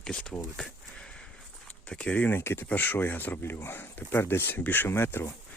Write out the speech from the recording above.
Стволик. Такий рівненький, тепер що я зроблю? Тепер десь більше метру.